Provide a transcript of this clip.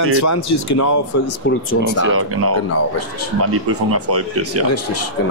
24 ist genau für das Produktionsdatum. Ja, genau. Genau, richtig. Wann die Prüfung erfolgt ist, ja. Richtig, genau.